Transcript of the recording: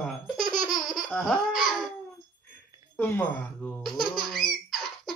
ଆହା। ମା ଗୋ।